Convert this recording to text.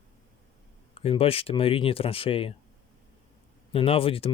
Він бачитиме рідні траншеї, ненавидітиме.